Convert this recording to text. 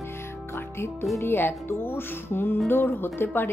কাঠের তৈরি এত সুন্দর হতে পারে।